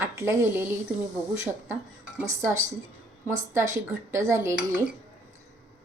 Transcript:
आटल्या गेलेली तुम्ही बघू शकता, मस्त अशी घट्ट झालेली आहे.